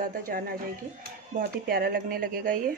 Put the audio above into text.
ज़्यादा जान आ जाएगी, बहुत ही प्यारा लगने लगेगा ये।